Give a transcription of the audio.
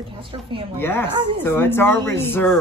Castro family. Yes, so it's our reserve.